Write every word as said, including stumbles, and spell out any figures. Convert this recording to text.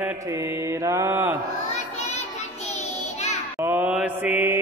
ठठेरा। ओ से।